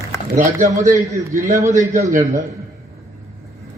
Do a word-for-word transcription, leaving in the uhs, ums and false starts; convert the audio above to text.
राज्यामध्ये, जिल्ह्यामध्ये इतिहास घडला.